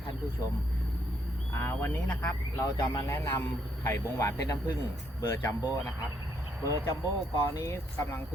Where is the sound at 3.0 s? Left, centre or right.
Left.